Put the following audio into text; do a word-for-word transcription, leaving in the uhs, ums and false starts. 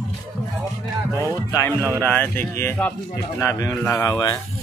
बहुत टाइम लग रहा है। देखिए कितना भीड़ लगा हुआ है।